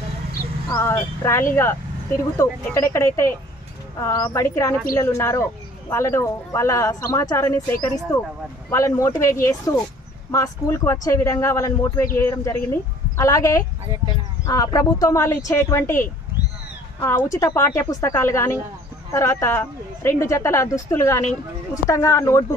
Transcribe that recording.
ర్యాలీగా తిరుగుతూ ఎక్కడెక్కడైతే బడికి రాని పిల్లలు ఉన్నారో వాళ్ళను వాళ్ళ సమాచారాన్ని సేకరిస్తూ వాళ్ళని మోటివేట్ చేస్తూ మా స్కూల్కి వచ్చే విధంగా వాళ్ళని మోటివేట్ చేయడం జరిగింది. అలాగే ప్రభుత్వం వాళ్ళు ఇచ్చేటువంటి ఉచిత పాఠ్య పుస్తకాలు కానీ, తర్వాత 2 జతల దుస్తులు కానీ, ఉచితంగా నోట్బుక్.